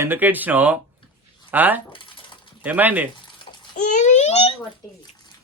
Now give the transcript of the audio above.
ఎందుకు ఏడ్చినావు? ఏమైంది? మమ్మీ కొట్టింది.